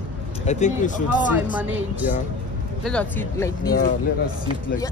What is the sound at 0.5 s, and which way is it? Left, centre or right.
Speech, left.